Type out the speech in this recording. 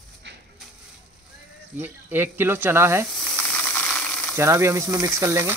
ये 1 किलो चना है, चना भी हम इसमें मिक्स कर लेंगे।